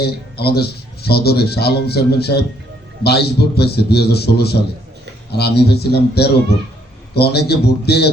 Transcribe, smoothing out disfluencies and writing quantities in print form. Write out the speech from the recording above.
আমাদের সদরে শাহ আলম চেয়ারম্যান সাহেব 22 ভোট পাইছে 2016 সালে, আর আমি পেয়েছিলাম 13 ভোট। তো অনেকে ভোট দিয়ে।